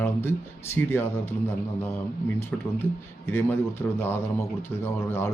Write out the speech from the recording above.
வந்து சிடி ஆதாரத்துலேருந்து அந்த அந்த இன்ஸ்பெக்டர் வந்து இதே மாதிரி ஒருத்தர் வந்து ஆதாரமாக கொடுத்ததுக்கு அவருடைய ஆள்.